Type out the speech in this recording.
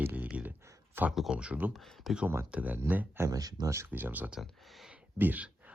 ile ilgili farklı konuşurdum. Peki o maddeler ne? Hemen şimdi açıklayacağım zaten. 1.